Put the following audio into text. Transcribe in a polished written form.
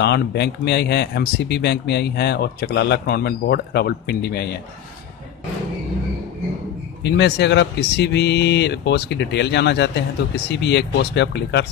Bank में आई है, MCB bank में आई है और चकलाला कैंटोनमेंट बोर्ड रावलपिंडी में आई है। इनमें से अगर आप किसी भी पोस्ट की डिटेल जानना चाहते हैं तो किसी भी एक पोस्ट पे आप क्लिक कर